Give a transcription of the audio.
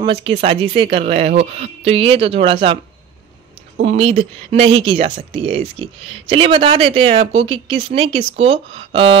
समझ के साजिशें कर रहे हो, तो ये तो थोड़ा सा उम्मीद नहीं की जा सकती है इसकी। चलिए बता देते हैं आपको कि किसने किसको।